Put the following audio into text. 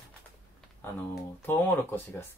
トウモロコシが好